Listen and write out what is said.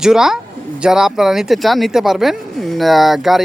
জোড়া যারা আপনারা নিতে চান নিতে পারবেন। গাড়ি।